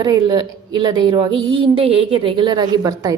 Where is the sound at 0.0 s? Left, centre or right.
Centre.